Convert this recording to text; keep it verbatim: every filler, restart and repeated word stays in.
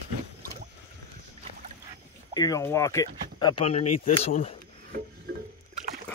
You're gonna walk it up underneath this one.